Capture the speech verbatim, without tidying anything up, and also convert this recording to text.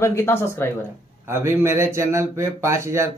कितना सब्सक्राइबर है? अभी मेरे चैनल पे पाँच हजार।